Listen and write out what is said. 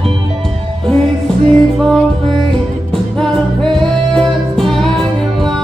Please see for me, not a hair's hanging.